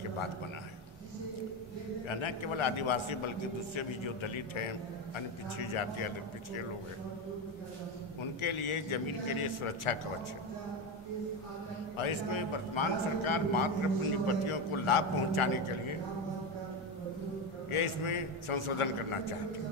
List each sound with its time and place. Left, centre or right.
2.0 s a man's voice: left
8.4 s a man's voice: left
12.0 s a man's voice: left
17.6 s a man's voice: left